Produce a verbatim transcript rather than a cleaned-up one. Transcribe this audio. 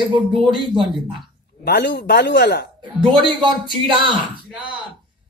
एगो डोरीगंज बा। बालू बालू वाला। डोरीगंज चिरान।